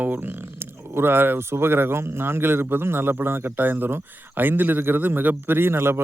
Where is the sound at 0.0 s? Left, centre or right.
Right.